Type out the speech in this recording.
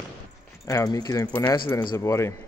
Evo, Miki da mi ponese da ne zaboravim.